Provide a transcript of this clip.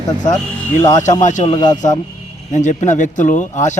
Sir. వీళ్ళు ఆషామాషి వాళ్ళు కాదు సార్. నేను చెప్పిన వ్యక్తులు.